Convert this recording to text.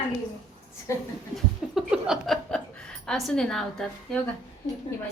असू दे ना अवतार. हे बघा ही.